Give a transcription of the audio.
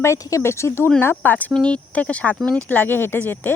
বাড়ি থেকে বেশি দূর না, 5 মিনিট থেকে 7 মিনিট লাগে হেঁটে যেতে।